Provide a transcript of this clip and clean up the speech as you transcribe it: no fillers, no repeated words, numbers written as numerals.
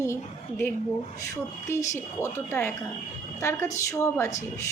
দেখব সত্যিই সে কতটা একা। তার কাছে সব আছে।